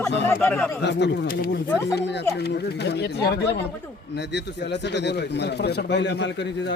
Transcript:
नाही देतो सर, सगळं देतो तुम्हाला. पहिल्या मालकाने.